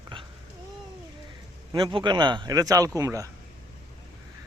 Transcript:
না, পোকা না, এটা চাল কুমড়া।